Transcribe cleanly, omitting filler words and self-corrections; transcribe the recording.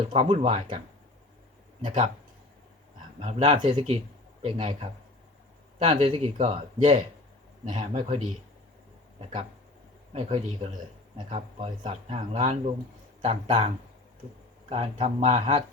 ดความวุ่นวายกัน นะครับ ด้านเศรษฐกิจเป็นไงครับ ด้านเศรษฐกิจก็แย่ นะฮะไม่ค่อยดี นะครับ ไม่ค่อยดีกันเลยนะครับ บริษัทห้างร้านโรงต่างๆ การทำมาหา